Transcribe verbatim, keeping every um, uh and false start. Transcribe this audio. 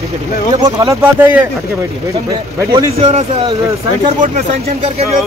ये बहुत गलत बात है। ये पुलिस जो है ना सेंसर बोर्ड में सेंक्शन करके जो है।